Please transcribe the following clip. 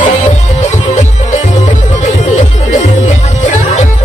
(no speech)